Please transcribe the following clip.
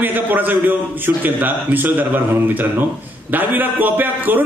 एका पोराचा video shoot केला मिसळ दरबार म्हणून. मित्रांनो, दहावीला कॉप्या करून.